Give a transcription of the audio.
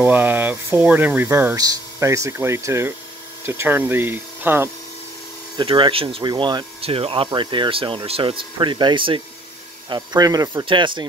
Forward and reverse, basically, to turn the pump the directions we want to operate the air cylinder. So it's pretty basic, primitive for testing.